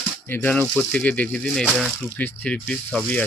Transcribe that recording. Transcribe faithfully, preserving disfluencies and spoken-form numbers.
এই ধরনের উপর থেকে দেখিয়ে দিন, এই ধরনের two piece, three piece সবই আছে।